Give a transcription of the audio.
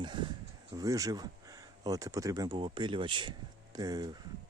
Вижив, але це потрібен був опилювач.